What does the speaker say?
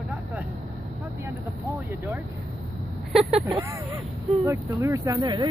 Not the end of the pole, you dork. Look, the lure's down there. There.